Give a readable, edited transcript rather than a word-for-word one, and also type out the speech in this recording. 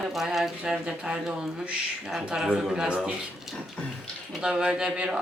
Bayağı güzel detaylı olmuş. Her Çok güzel tarafı görünüyor. Plastik. Bu da böyle bir.